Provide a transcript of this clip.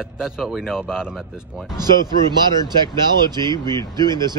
That's what we know about them at this point. So through modern technology, we're doing this.